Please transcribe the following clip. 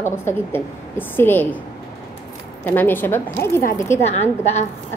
بسيطة جدا، السلال. تمام يا شباب. هاجي بعد كده عند بقى.